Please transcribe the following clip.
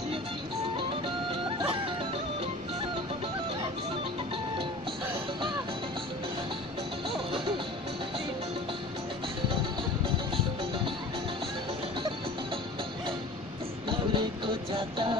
लौरेको छाता।